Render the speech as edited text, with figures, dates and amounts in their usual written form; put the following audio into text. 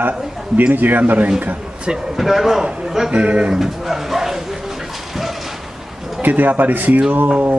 Vienes llegando a Renca. Sí. ¿Qué te ha parecido?